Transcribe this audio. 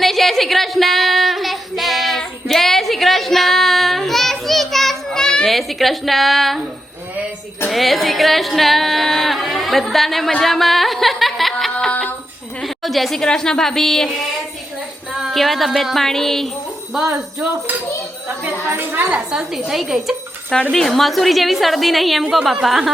જય શ્રી કૃષ્ણ, જય શ્રી કૃષ્ણ, જય શ્રી કૃષ્ણ, જય શ્રી કૃષ્ણ. બધાને મજામાં? જય શ્રી કૃષ્ણ ભાભી, કેવા તબિયત પાણી? બસ જો, તબિયત પાણી હારા, શરદી થઈ ગઈ છે. શરદી મસૂરી જેવી શરદી નહીં એમ કહો બાપા.